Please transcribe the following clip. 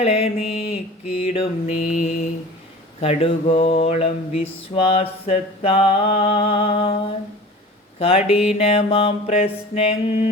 നീക്കിടും നീ കടുകോളം വിശ്വാസത്താൽ. കഠിനമാം പ്രശ്നങ്ങൾ.